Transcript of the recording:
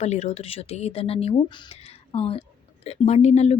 ಇರೋದ್ರ ಜೊತೆಗೆ ಇದನ್ನು ನೀವು ಮಣ್ಣಿನಲ್ಲೂ.